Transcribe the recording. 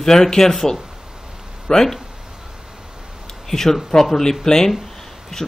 Very careful, right? He should properly plan. He should.